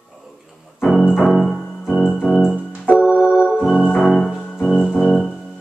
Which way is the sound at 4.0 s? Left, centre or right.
Centre.